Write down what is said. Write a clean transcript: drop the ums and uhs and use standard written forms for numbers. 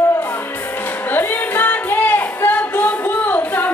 But in my neck of the woods, I'm